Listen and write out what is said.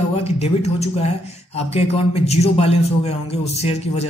होगा कि डेबिट हो चुका है, आपके अकाउंट में जीरो बैलेंस हो गए होंगे उस शेयर की वजह।